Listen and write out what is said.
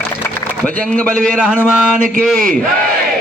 Bajrang బలివీర హనుమానికి.